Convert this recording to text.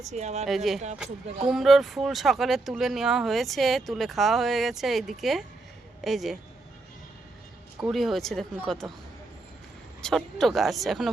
এই যে কুমড়োর ফুল সকালে তুলে নেওয়া হয়েছে, তুলে খাওয়া হয়ে গেছে। এইদিকে এই যে কুড়ি হয়েছে, দেখুন কত ছোট্ট গাছ, এখনো।